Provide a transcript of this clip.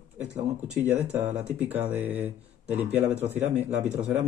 Esta es una cuchilla de esta, la típica de limpiar la vitrocerámica.